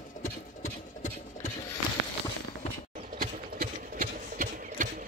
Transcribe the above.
(no speech)